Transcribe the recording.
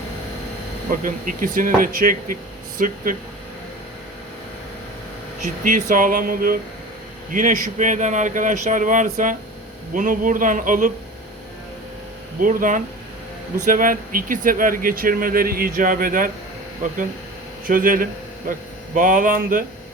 Bakın ikisini de çektik, sıktık. Ciddi sağlam oluyor. Yine şüphe eden arkadaşlar varsa bunu buradan alıp buradan bu sefer iki sefer geçirmeleri icap eder. Bakın çözelim. Bak bağlandı.